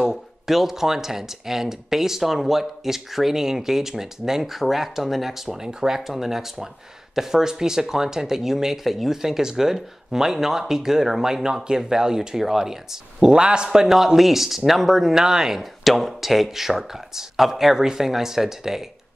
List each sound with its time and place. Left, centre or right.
0.0 s speech: centre
13.4 s a man's voice: right
13.8 s speech: centre
15.6 s speech: centre